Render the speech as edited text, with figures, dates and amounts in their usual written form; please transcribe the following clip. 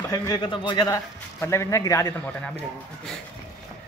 भाई मेरे को तो बहुत ज़्यादा मतलब इतना गिरा देता मोटर ने, अभी देखो।